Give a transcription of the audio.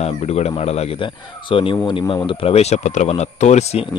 ಬಿಡುಗಡೆ ಮಾಡಲಾಗಿದೆ. ಸೊ ನೀವು ನಿಮ್ಮ ಒಂದು ಪ್ರವೇಶ ಪತ್ರವನ್ನು ತೋರಿಸಿ.